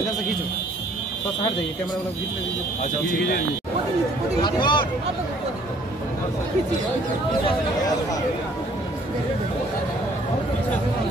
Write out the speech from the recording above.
इधर से खींचो, थोड़ा सा हट जाइए, कैमरा वाला खींच लीजिए। अच्छा।